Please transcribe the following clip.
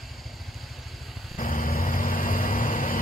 (no speech)